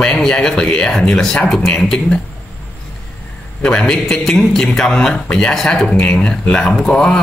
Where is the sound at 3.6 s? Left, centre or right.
Centre.